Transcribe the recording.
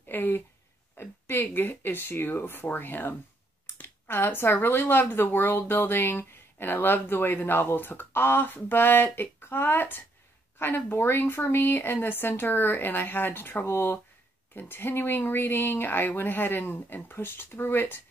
A big issue for him. So I really loved the world building, and I loved the way the novel took off, but it got kind of boring for me in the center, and I had trouble continuing reading. I went ahead and pushed through it.